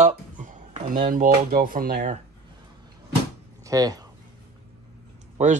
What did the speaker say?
Up, and then we'll go from there. Okay. Where's